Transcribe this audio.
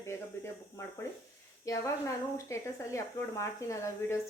ಬೇಗ ಬೇಗ ಬುಕ್ ಮಾಡ್ಕೊಳ್ಳಿ. ಯಾವಾಗ ನಾನು ಸ್ಟೇಟಸಲ್ಲಿ ಅಪ್ಲೋಡ್ ಮಾಡ್ತೀನಲ್ಲ ವೀಡಿಯೋಸ್.